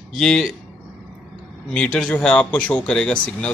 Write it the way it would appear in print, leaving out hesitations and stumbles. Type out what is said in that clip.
ये मीटर जो है आपको शो करेगा सिग्नल।